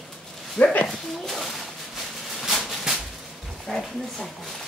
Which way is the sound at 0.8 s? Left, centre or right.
Centre.